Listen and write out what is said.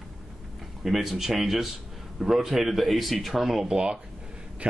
We made some changes. We rotated the AC terminal block.